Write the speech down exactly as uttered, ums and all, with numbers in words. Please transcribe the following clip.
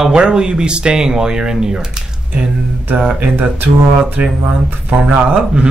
Where will you be staying while you're in New York? In the in the two or three months from now,